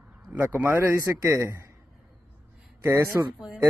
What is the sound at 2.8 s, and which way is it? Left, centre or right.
Speech, right.